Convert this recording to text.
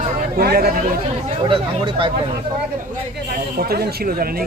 কোন জায়গা থেকে হয়েছে? ওইটা ধানগড়ি পাইপ লাইন। কতজন ছিল যারা নিয়ে?